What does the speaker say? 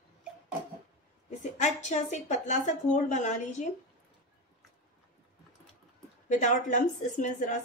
इसे अच्छा से एक पतला सा घोल बना लीजिए विदाउट लम्स। इसमें ज़रा।